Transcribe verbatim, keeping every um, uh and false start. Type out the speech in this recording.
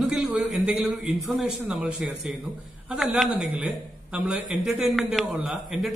ഒന്നുകിൽ ഒരു എന്തെങ്കിലും ഒരു ഇൻഫർമേഷൻ നമ്മൾ ഷെയർ ചെയ്യുന്നു, അതല്ലാന്നുണ്ടെങ്കിൽ നമ്മൾ എന്റർടൈൻമെന്റ് ഉള്ള.